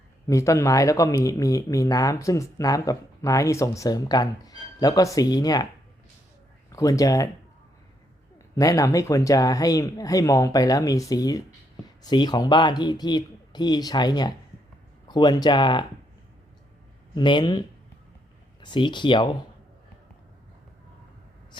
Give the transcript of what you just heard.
มีต้นไม้แล้วก็มีน้ำซึ่งน้ำกับไม้นี่ส่งเสริมกัน แล้วก็สีเนี่ย ควรจะ แนะนำให้ควรจะให้มองไปแล้วมี สีของบ้านที่ใช้เนี่ย ควรจะ เน้น สีเขียว